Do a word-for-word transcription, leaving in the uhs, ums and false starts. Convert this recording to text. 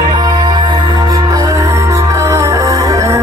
(no speech)